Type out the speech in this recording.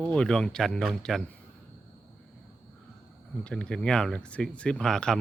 อ้ ดวงจันทร์ ดวงจันทร์ ดวงจันทร์ขึ้นงามเลย 15 ค่ำ